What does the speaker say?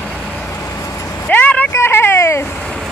A Rakesh.